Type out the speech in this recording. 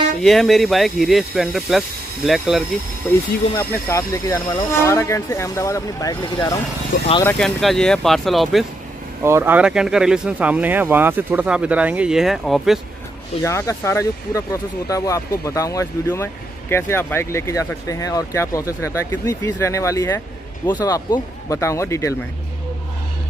तो ये है मेरी bike Hero Splendor plus black colour की। तो इसी को मैं अपने साथ लेके जाने वाला हूँ। आगरा कैंट से अहमदाबाद अपनी बाइक लेके जा रहा हूँ। तो आगरा कैंट का ये है पार्सल ऑफिस और आगरा कैंट का रेलवे स्टेशन सामने है, वहाँ से थोड़ा सा आप इधर आएंगे, ये है ऑफिस। तो यहाँ का सारा जो पूरा प्रोसेस होता है वो आपको बताऊँगा इस वीडियो में, कैसे आप बाइक लेके जा सकते हैं और क्या प्रोसेस रहता है, कितनी फ़ीस रहने वाली है, वो सब आपको बताऊँगा डिटेल में।